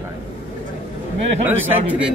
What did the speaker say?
मेरे ख्याल सेंचुरी।